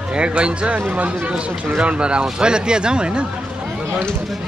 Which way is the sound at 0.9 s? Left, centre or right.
Right.